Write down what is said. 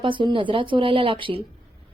पासून नजरा चोरायला लागशील.